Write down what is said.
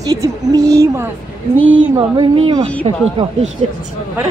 Едем мимо. Мимо, мы мимо. Мимо едем.